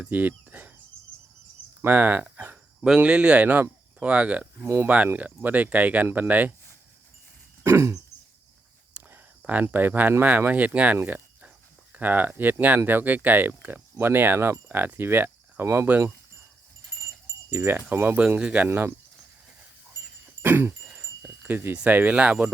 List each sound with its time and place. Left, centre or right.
0.0 s speech: right
1.8 s speech: right
4.6 s speech: right
5.1 s speech: right
7.6 s a sound: right
9.0 s a sound: right
9.4 s speech: centre
17.5 s speech: right
18.2 s speech: centre
18.7 s speech: right
20.4 s a sound: right
21.8 s speech: centre